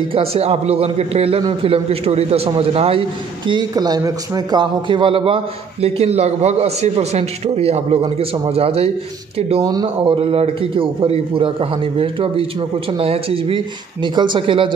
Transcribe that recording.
तरीका से आप लोगन के ट्रेलर में फिल्म की स्टोरी तो समझ ना आई कि क्लाइमेक्स में का होखे वाला बा, लेकिन लगभग 80% स्टोरी आप लोगन के समझ आ जाई कि डॉन और लड़की के ऊपर ही पूरा कहानी बेस्ड बा। बीच में कुछ नया चीज़ भी निकल सकेला।